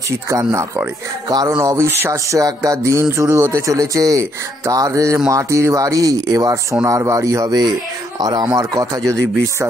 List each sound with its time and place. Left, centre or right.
0.3 s speech: right
1.3 s speech: right
1.7 s speech: right
3.7 s speech: right